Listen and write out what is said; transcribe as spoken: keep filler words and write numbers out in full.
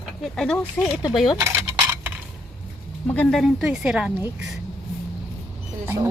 I don't see. Ito ba yun? Maganda rin to eh, ceramics. Ay,